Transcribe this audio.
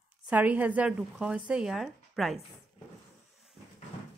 4200 হৈছে ইয়াৰ প্ৰাইচ।